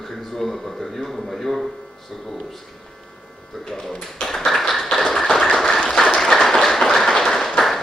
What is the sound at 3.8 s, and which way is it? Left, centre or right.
Speech, centre.